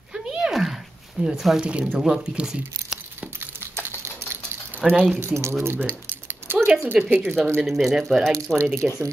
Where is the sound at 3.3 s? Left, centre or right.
Right.